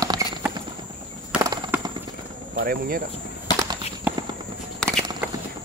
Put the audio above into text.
Pared muñeca.